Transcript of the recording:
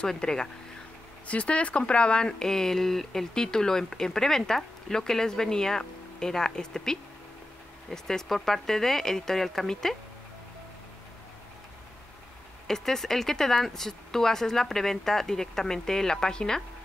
Su entrega. Si ustedes compraban el título en preventa, lo que les venía era este pin. Este es por parte de Editorial Kamite. Este es el que te dan si tú haces la preventa directamente en la página.